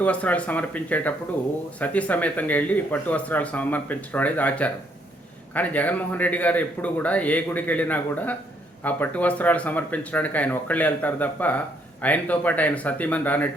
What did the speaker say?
వస్త్రాలు సమర్పించేటప్పుడు సతీ సమేతంగా వెళ్ళి పట్టు వస్త్రాలు సమర్పించడం అనేది ఆచారం. కానీ జగన్మోహన్ రెడ్డి గారు ఎప్పుడు కూడా ఏ గుడికి వెళ్ళినా కూడా ఆ పట్టు వస్త్రాలు సమర్పించడానికి ఆయన ఒక్కళ్ళే వెళ్తారు తప్ప ఆయనతో పాటు ఆయన సతీమణి రానట్టు.